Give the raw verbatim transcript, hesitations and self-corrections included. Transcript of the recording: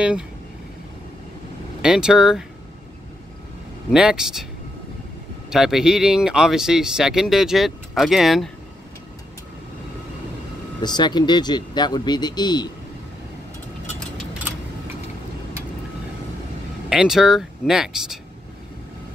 Enter, next, type of heating, obviously second digit, again, the second digit, that would be the E. Enter, next.